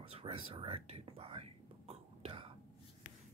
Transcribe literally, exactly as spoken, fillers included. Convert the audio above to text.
Was resurrected by Makuta.